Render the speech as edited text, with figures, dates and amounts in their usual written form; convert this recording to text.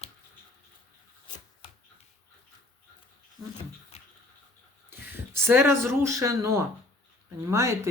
Все разрушено. Понимаете?